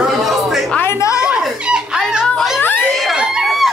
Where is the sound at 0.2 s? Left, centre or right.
Centre.